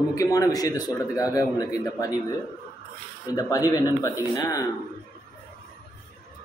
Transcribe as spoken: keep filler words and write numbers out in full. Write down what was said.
முக்கியமான விஷயத்தை சொல்கிறதுக்காக உங்களுக்கு இந்த பதிவு. இந்த பதிவு என்னன்னு பார்த்தீங்கன்னா,